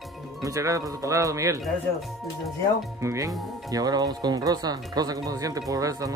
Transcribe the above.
Muchas gracias por su palabra, don Miguel. Gracias, licenciado. Muy bien. Y ahora vamos con Rosa. Rosa, ¿cómo se siente por esta